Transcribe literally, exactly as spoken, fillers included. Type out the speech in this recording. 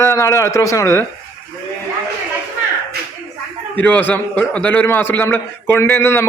നാൾ എത്ര ദിവസം കാണുന്നത്? ഇരുപത് ദിവസം. ഒരു- എന്തായാലും ഒരു മാസത്തിൽ നമ്മൾ കൊണ്ടുവന്ന്.